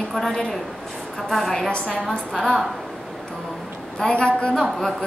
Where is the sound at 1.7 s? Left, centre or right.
Centre.